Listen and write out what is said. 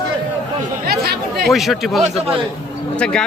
65 পর্যন্ত বলে। আচ্ছা।